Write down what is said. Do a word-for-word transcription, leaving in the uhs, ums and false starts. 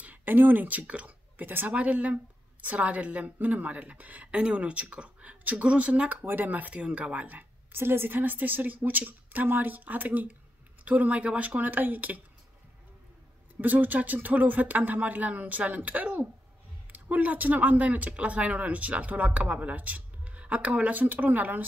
እኔው ነኝ ችግሩ፣ ቤተሰብ አይደለም፣ ስራ አይደለም፣ ምንም አይደለም። እኔው ነው ችግሩ። ችግሩን ስናቅ ወደ መፍትሄው እንገባለን። ስለዚህ ተነስተሽ ስሪ፣ ውጪ፣ ተማሪ፣ አጥኚ። ቶሎ ማይገባሽ ከሆነ ጠይቂ። ብዙዎቻችን ቶሎ ፈጣን ተማሪ ላንሆን እንችላለን። ጥሩ፣ ሁላችንም አንድ አይነት ጭንቅላት ላይኖረን ይችላል። ቶሎ አቀባበላችን አቀባበላችን ጥሩ እንዳልሆነ።